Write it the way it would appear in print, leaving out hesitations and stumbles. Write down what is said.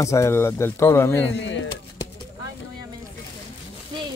Del toro, mira. Ay, no, ya me Sí.